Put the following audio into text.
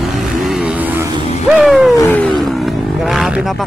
Woo! Grabe, napaka.